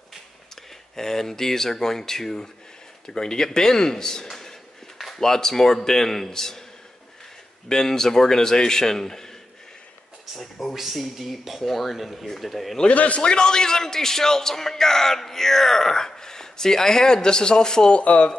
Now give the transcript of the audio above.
And these are going to, they're going to get bins. Lots more bins. Bins of organization. It's like OCD porn in here today. And look at this, look at all these empty shelves. Oh my God, yeah. See, this is all full of